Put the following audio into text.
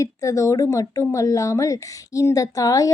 தோடு மட்டுமல்லாமல் இந்த.